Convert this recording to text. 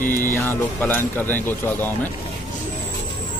यहाँ लोग पलायन कर रहे हैं गोचवा गांव में।